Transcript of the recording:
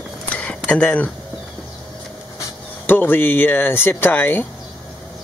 And then pull the zip tie.